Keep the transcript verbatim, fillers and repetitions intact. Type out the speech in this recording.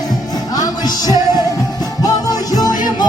А ми ще повоюємо.